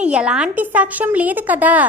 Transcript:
ఎలాంటి సాక్ష్యం లేదు కదా.